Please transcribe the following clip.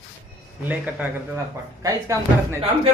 लय कटाळा करतात आपण, काहीच काम करत नाही. काम.